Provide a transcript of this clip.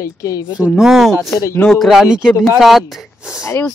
सुनो, नौकरानी के भी साथ। अरे।